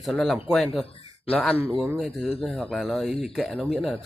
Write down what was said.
Cho nó làm quen thôi, nó ăn uống cái thứ hoặc là nó ấy thì kệ nó, miễn là.